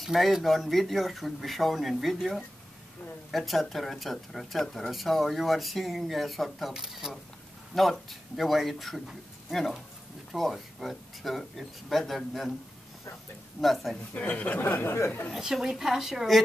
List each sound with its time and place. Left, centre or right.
0.0 s speech: centre
6.7 s a woman's voice: centre
7.7 s speech: centre
13.6 s speech: centre
14.1 s speech: left
14.6 s speech: left
15.3 s a woman's voice: centre